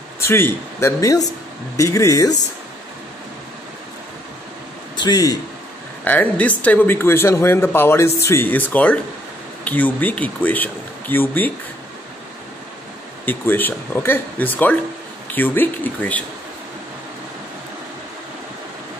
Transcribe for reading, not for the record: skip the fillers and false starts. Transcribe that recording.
3. That means degree is 3. And this type of equation when the power is 3 is called cubic equation. Cubic equation. Okay, this is called cubic equation.